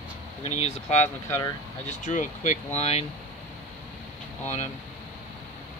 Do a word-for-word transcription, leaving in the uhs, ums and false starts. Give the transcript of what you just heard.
We're gonna use the plasma cutter. I just drew a quick line on them.